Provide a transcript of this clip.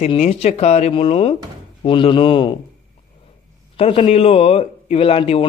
నీచ కార్యములు ఉండును. కనుక నీలో ఇలాంటివి.